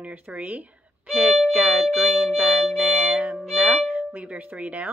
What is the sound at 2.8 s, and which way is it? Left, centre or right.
Music, centre.